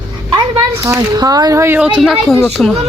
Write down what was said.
Anne ben Hayır hayır hayır, o tırnak bakımı.